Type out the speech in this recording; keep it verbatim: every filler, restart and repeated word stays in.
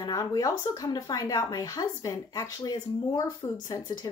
On. We also come to find out my husband actually has more food sensitivity.